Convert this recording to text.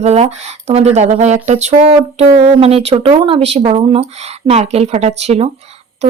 বেলা তোমাদের দাদাভাই একটা ছোট্ট, মানে ছোটও না বেশি বড়ও না, নারকেল ফাটাচ্ছিল। তো।